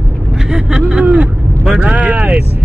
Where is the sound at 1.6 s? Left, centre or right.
Right.